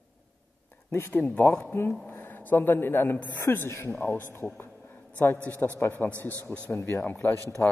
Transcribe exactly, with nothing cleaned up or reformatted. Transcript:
Nicht in Worten, sondern in einem physischen Ausdruck zeigt sich das bei Franziskus, wenn wir am gleichen Tag